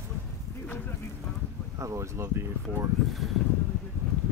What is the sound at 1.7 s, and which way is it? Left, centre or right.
Speech, right.